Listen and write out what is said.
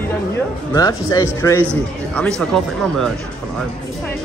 Merch ist echt crazy. Die Amis verkaufen immer Merch von allem.